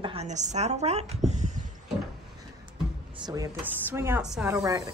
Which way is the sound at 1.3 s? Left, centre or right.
Right.